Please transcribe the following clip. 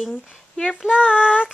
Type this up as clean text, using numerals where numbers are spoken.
Your flock.